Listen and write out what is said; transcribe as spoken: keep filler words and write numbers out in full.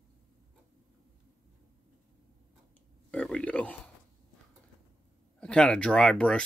There we go. I kind of dry brushed.